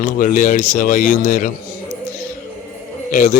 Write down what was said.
വെള്ളിയാഴ്ച വൈകുന്നേരം. ഏകദേശം.